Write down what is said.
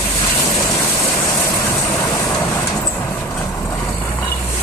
(no speech)